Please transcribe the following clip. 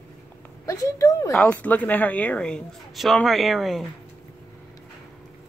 What you doing? I was looking at her earrings. Show them her earrings.